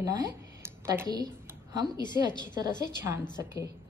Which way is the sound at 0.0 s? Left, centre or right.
Centre.